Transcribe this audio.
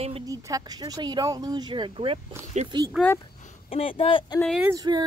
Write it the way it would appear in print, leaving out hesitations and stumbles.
Texture so you don't lose your grip, your feet grip, and it does, and it is very.